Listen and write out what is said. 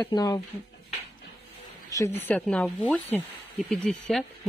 На 60 на 8 и 50.